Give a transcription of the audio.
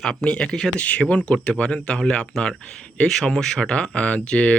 আপনি একই সাথে সেবন করতে পারেন, তাহলে আপনার এই সমস্যাটা যে